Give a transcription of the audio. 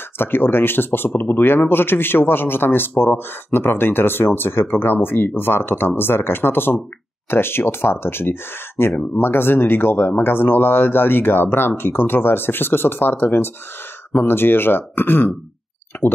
W taki organiczny sposób odbudujemy, bo rzeczywiście uważam, że tam jest sporo naprawdę interesujących programów i warto tam zerkać. No a to są treści otwarte, czyli nie wiem, magazyny ligowe, magazyny o La Liga, bramki, kontrowersje, wszystko jest otwarte, więc mam nadzieję, że uda